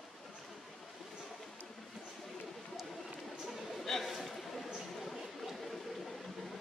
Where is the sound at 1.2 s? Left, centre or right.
Centre.